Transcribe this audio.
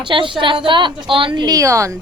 50 টাকা only on.